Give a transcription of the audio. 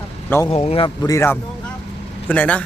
น้องหงครับบุรีรัมย์ อยู่ไหนนะ?